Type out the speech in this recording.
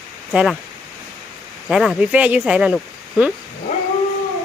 ใส่ล่ะ ใส่ล่ะ พี่เฟ่อยู่ใส่ล่ะลูกหึ